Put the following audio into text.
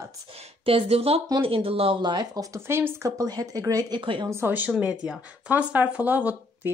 This development in the love life of the famous couple had a great echo on social media. Fans were flooded.